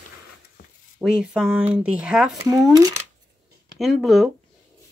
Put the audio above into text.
We find the half moon in blue.